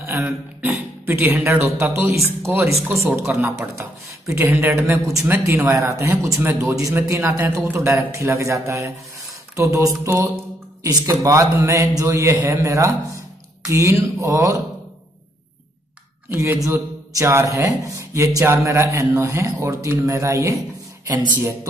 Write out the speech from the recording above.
PT100 होता तो इसको और इसको शॉर्ट करना पड़ता। PT100 में कुछ में 3 वायर आते हैं, कुछ में 2, जिसमें 3 आते हैं तो वो तो डायरेक्ट ही लग जाता है। तो दोस्तों इसके बाद में जो ये है मेरा 3 और ये जो 4 है, ये 4 मेरा NO है और 3 मेरा ये NC है।